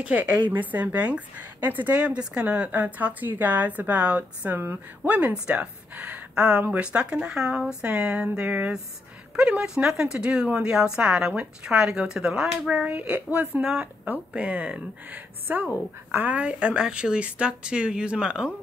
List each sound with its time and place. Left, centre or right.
0.0 s a woman's voice: right